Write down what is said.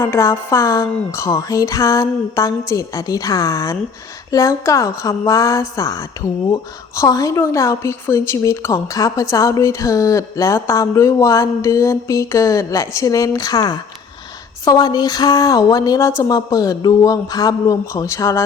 รับฟังขอให้ท่านตั้งจิตอธิษฐาน แล้วกล่าวคำว่าสาธุ ขอให้ดวงดาวพลิกฟื้นชีวิตของข้าพเจ้าด้วยเถิด แล้วตามด้วยวันเดือนปีเกิดและชื่อเล่นค่ะ สวัสดีค่ะ วันนี้เราจะมาเปิดดวงภาพรวมของชาวรา